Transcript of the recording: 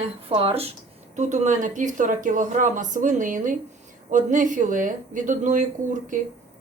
Фарш. Тут у мене 1,5 кілограма свинини, одне філе від одної курки.